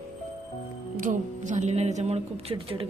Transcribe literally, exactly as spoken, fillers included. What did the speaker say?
झोप झाली नाही, त्याच्यामुळे खूप चिडचिड.